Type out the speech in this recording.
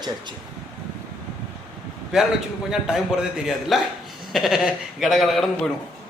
Church. பேரன் வச்சுன்னு கொஞ்சம் டைம் போகிறதே தெரியாதுல்ல, கட கட கடன்னு போயிடும்.